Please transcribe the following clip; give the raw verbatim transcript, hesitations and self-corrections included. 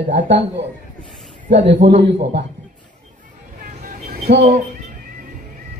I thank God. Say they follow you for back. So.